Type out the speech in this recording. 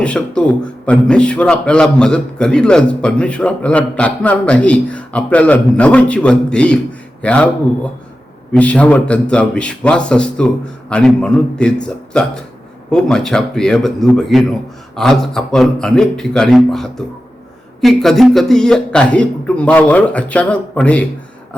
शकतो. परमेश्वर आपल्याला मदत करीलच, परमेश्वर आपल्याला टाकणार नाही, आपल्याला नवजीवन देईल. ह्या विषयावर त्यांचा विश्वास असतो आणि म्हणून ते जपतात. हो माझ्या प्रिय बंधू भगिनो, आज आपण अनेक ठिकाणी पाहतो की कधी कधी काही कुटुंबावर अचानकपणे.